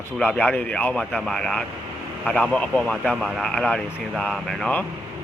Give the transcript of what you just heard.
ဆိုလာပြားတွေအောက်မှာတပ်မှာလား၊ဒါမှမဟုတ်အပေါ်မှာတပ်မှာလား၊အဲ့ဒါတွေစဉ်းစားရမယ်နော်။